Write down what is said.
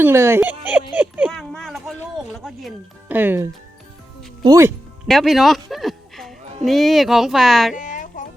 เลย กว้างมากแล้วก็โล่งแล้วก็เย็น เออ อุ้ยเดี๋ยวพี่น้อง นี่ของฝาก แล้วของ